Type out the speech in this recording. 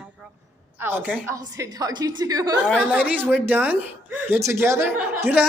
Okay. I'll say doggy too. All right, ladies, we're done. Get together. Do the